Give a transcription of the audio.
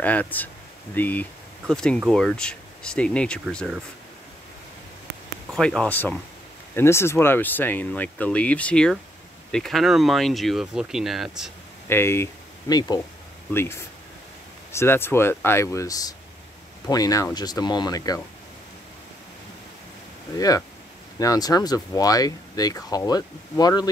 At the Clifton Gorge State Nature Preserve. Quite awesome. And this is what I was saying, like the leaves here, they kind of remind you of looking at a maple leaf. So that's what I was pointing out just a moment ago. But yeah. Now in terms of why they call it water